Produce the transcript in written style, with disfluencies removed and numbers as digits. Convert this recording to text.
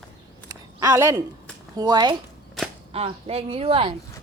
อ้าวเล่นหวย เลขนี้ด้วย